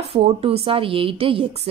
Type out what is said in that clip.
4 2 are 8 x.